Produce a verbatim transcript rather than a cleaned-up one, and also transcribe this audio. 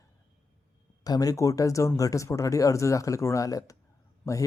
Family कोर्टात जाऊन घटस्फोटासाठी अर्ज दाखल करून आल्यात. मग हे.